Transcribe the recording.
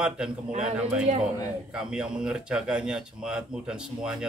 Dan kemuliaan nama Engkau. Kami yang mengerjakannya, jemaatmu dan semuanya.